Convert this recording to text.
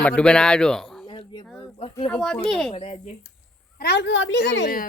મધુબેન આવ્યા જો. આ ઓબલી હે. રાહુલભાઈ, ઓબલી છે ને?